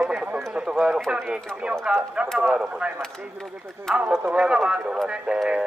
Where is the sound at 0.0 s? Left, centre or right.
Right.